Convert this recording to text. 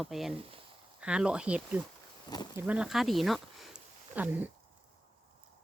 ไปหาเลาะเห็ดอยู่ เห็ดมันราคาดีเนาะ อัน